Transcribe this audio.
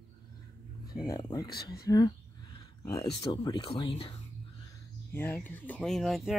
So that looks right there. It's still pretty clean. Yeah, it's clean right there.